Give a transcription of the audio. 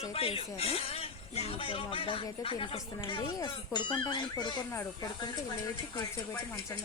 అయితే వేసాను. ఇంకా మా అబ్బాయికి అయితే తినిపిస్తున్నాండి. అసలు పడుకుంటానని పడుకున్నాడు. పడుకుంటే లేచి కూర్చోబెట్టి మంచం.